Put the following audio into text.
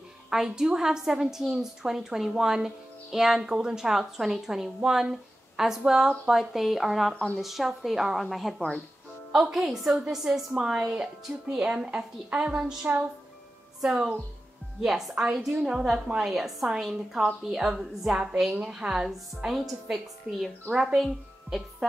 I do have 17's 2021 and Golden Child's 2021 as well, but they are not on this shelf, they are on my headboard. Okay, so this is my 2 p.m. FT Island shelf. So yes, I do know that my signed copy of Zapping has, I need to fix the wrapping. It fell.